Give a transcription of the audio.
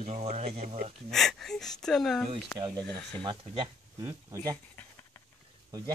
Orra legyen valakinek. Istenem! Jó is kell, hogy legyen a szimat, ugye? Hm? Ugye? Ugye?